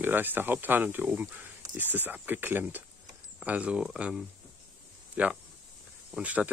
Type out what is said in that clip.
Da ist der Haupthahn und hier oben ist es abgeklemmt. Also, ja. Und statt